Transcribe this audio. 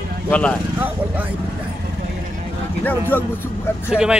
Wallahi. Ha, wallahi billahi. Neema joog ma sug. Sugi may.